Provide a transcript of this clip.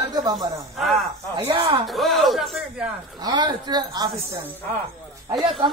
బాంబారా అయ్యా ఆఫీస్ అయ్యా.